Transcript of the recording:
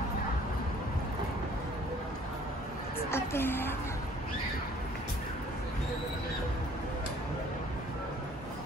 It's open.